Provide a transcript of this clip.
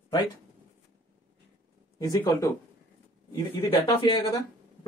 Right? Is equal to ఇది det of ఏ కదా.